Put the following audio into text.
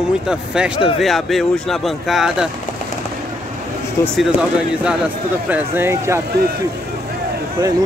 Muita festa VAB hoje na bancada. As torcidas organizadas todas presentes. A TUF em pleno.